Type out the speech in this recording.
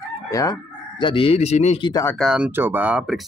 Ya. Jadi di sini kita akan coba periksa.